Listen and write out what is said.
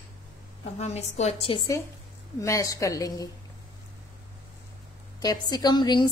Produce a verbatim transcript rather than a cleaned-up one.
अब हम इसको अच्छे से मैश कर लेंगे। Capsicum rings.